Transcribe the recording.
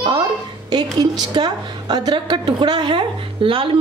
और 1 इंच का अदरक का टुकड़ा है, लाल।